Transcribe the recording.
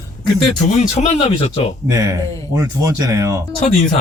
그때 두 분이 첫 만남이셨죠? 네. 네. 오늘 두 번째네요. 첫 인사.